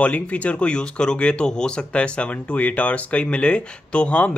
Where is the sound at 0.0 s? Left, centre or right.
Left.